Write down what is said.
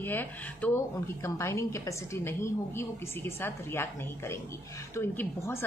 है तो उनकी कंबाइनिंग कैपेसिटी नहीं होगी, वो किसी के साथ रिएक्ट नहीं करेंगी। तो इनकी बहुत